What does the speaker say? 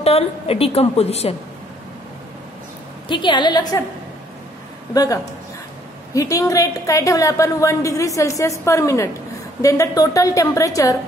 Total decomposition. ठीक आहे, आलं लक्षात? बघा, हिटिंग रेट काय ठेवलं आपण? 1 degree Celsius per minute. Then the total temperature.